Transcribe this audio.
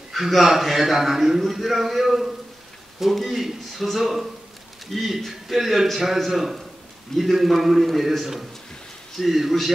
그가 대단한 인물이더라고요. 거기 서서 이 특별열차에서 이등박문이 내려서 루시아.